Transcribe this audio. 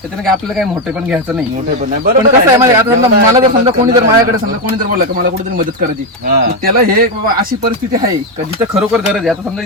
त्याच्याने काय आपल्याला काही मोठे पण घ्यायचं नाही. मोठे पण नाही, बरोबर. पण कसं आहे माहिती आहे का, आता समजा मला जर समजा कोणी जर माझ्याकडे समजा कोणी जर बोलला का मला कुठेतरी मदत करायची, मग त्याला हे बाबा अशी परिस्थिती आहे का जिथं खरोखर गरज आहे. आता समजा.